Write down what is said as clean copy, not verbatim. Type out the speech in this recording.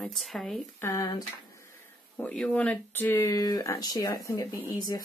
My tape, and what you want to do, actually I think it'd be easier